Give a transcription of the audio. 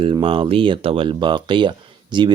മാളിയത വൽ ബാഖിയ.